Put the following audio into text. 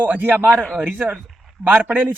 હજી આ બહાર રિસર્ચ બહાર પડેલી.